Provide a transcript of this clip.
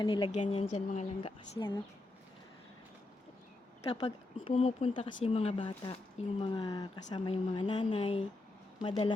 Nilagyan yan dyan, mga langga, kasi ano, kapag pumupunta kasi yung mga bata, yung mga kasama yung mga nanay, madalas.